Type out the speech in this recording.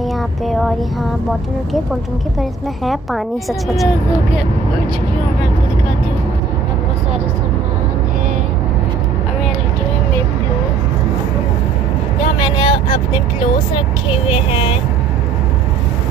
यहाँ पे और यहाँ बॉटल रखी है कोल्ड ड्रिंक की, पर इसमें है पानी सच सच। उठ चुकी हूँ, मैं आपको दिखाती हूँ। यहाँ बहुत सारा सामान है और मैं लेटी हुई मेरे पिलोस, यहाँ मैंने अपने पिलोस रखे हुए हैं।